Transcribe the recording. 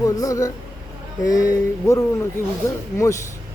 বললো যে এই গরু নাকি বুঝছে মোষ।